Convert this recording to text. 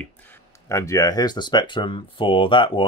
And yeah, here's the spectrum for that one.